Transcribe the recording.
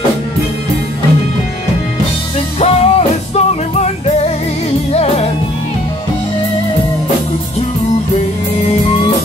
They call it Stormy Monday, yeah. 'Cause Tuesday.